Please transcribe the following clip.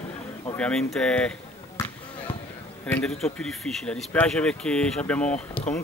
Ovviamente rende tutto più difficile. Dispiace perché ci abbiamo comunque.